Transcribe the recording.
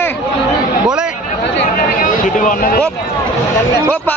गोले।